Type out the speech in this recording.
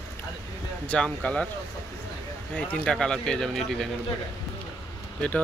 জাম colour. হ্যাঁ, এই তিনটা কালার পেয়ে যাবেন এই ডিজাইনের উপরে। এটা।